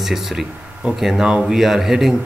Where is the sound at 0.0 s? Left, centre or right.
Centre.